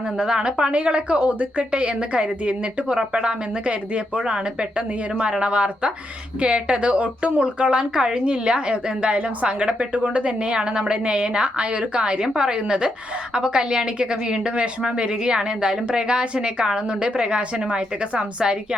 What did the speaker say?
നിന്നതാണ്. പണികളൊക്കെ ഒതുക്കട്ടെ എന്ന് കരുതി എന്നിട്ട് പുറപ്പെടാമെന്ന് കരുതിയപ്പോഴാണ് പെട്ടെന്ന് ഈ ഒരു മരണവാർത്ത കേട്ടത്. ഒട്ടും ഉൾക്കൊള്ളാൻ കഴിഞ്ഞില്ല. എന്തായാലും സങ്കടപ്പെട്ടുകൊണ്ട് തന്നെയാണ് നമ്മുടെ നയന ആ ഒരു കാര്യം പറയുന്നത്. അപ്പോൾ കല്യാണിക്കൊക്കെ വീണ്ടും വിഷമം വരികയാണ്. എന്തായാലും പ്രകാശനെ കാണുന്നുണ്ട്. പ്രകാശനുമായിട്ടൊക്കെ സംസാരിക്കുകയാണ്.